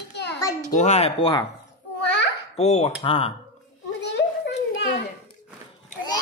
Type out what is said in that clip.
पोहा है, पोहा। पोहा। मुझे भी पसंद है।